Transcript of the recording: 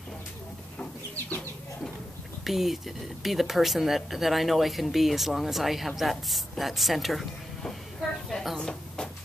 Be the person that I know I can be as long as I have that center. Perfect.